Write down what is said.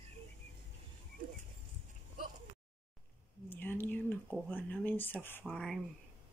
Yan yung nakuha namin sa farm.